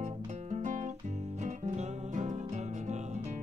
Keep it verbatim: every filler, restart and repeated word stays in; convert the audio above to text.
Da, da, da, da.